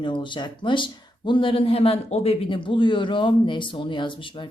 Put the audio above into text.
Olacakmış. Bunların hemen OBEB'ini buluyorum. Neyse, onu yazmış.